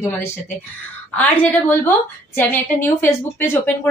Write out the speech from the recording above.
তোমাদের সাথে। আর যেটা বলবো যে আমি একটা new Facebook page open.